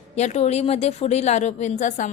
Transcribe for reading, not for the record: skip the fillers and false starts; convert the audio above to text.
या टोळीमध्ये पुढील आरोपींचा.